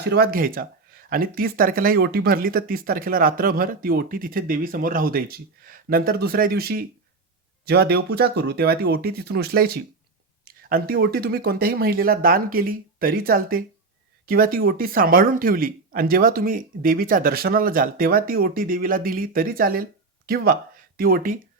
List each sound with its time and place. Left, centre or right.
0.0 s speech: right